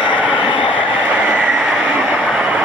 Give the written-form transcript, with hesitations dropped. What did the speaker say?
(no speech)